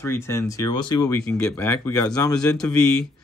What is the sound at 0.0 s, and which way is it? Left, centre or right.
Speech, centre.